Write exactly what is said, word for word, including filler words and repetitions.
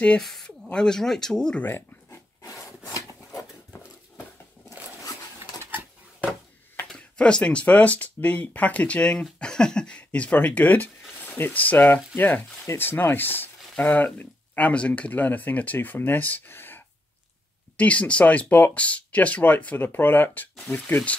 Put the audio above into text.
If I was right to order it. First things first, the packaging is very good. It's, uh, yeah, it's nice. Uh, Amazon could learn a thing or two from this. Decent sized box, just right for the product with good